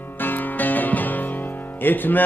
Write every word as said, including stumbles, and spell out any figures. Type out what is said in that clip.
Etme.